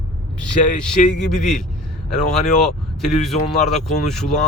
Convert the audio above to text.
Şey gibi değil. Hani o televizyonlarda konuşulan.